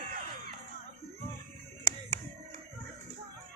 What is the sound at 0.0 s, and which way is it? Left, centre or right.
Music, right.